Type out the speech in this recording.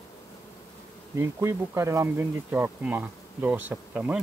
Din cuibul care l-am gândit eu acum 2 săptămâni.